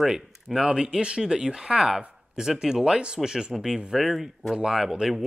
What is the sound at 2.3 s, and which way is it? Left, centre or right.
Speech, centre.